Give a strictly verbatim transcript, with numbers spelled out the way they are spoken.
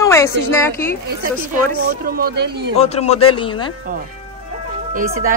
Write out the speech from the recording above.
São esses, né, aqui? Essas Esse aqui já é um cores. outro modelinho. Outro modelinho, né? Ó. Esse daqui.